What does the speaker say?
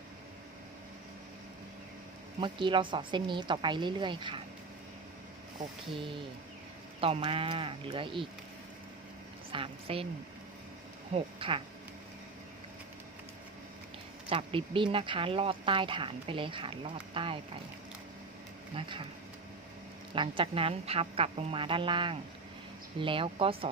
เมื่อกี้เราสอดเส้นนี้ต่อไปเรื่อยๆค่ะ โอเค ต่อมาเหลืออีก 3 เส้น 6 ค่ะ จับริบบิ้นนะคะ ลอดใต้ฐานไปเลยค่ะ ลอดใต้ไปนะคะ หลังจากนั้นพับกลับลงมาด้านล่าง แล้วก็สอด